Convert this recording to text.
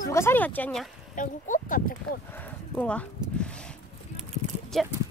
불가사리 같지 않냐? 약간 꽃 같아, 꽃. 뭔가.